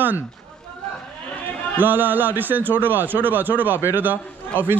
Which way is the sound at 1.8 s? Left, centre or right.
Right.